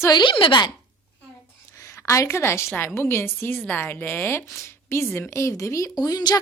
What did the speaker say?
Söyleyeyim mi ben? Evet. Arkadaşlar, bugün sizlerle bizim evde bir oyuncak